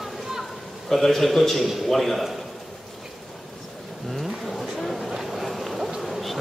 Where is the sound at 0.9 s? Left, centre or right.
Centre.